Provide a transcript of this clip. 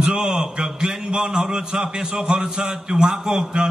जो ग्लेनबर्नहरू छ, पेसोकहरू छ, त्यो उहाँको।